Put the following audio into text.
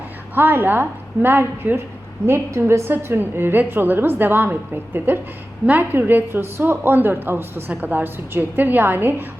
Hala Merkür, Neptün ve Satürn retrolarımız devam etmektedir. Merkür retrosu 14 Ağustos'a kadar sürecektir. Yani